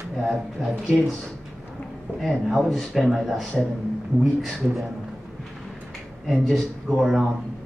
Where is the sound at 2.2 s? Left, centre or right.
Centre.